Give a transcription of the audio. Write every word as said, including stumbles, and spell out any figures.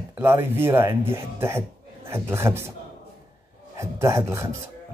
L'arrivée راه عندي حد حد حد الخمسة، حد حد الخمسة.